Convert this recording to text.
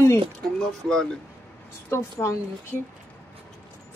I'm not frowning. Stop frowning, okay?